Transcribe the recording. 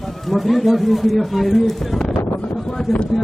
Смотрите, очень интересная вещь.